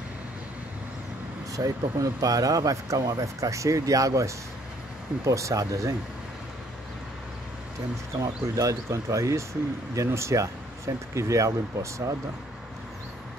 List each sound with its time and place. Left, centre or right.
1.5 s speech: right
8.2 s speech: right